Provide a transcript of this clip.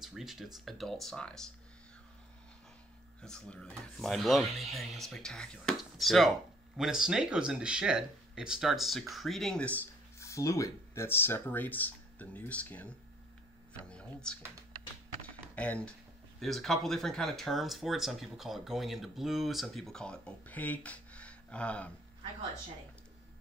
It's reached its adult size. That's literally it. Mind blown. Anything spectacular. So, when a snake goes into shed, it starts secreting this fluid that separates the new skin from the old skin. And there's a couple different kind of terms for it. Some people call it going into blue. Some people call it opaque. I call it shedding.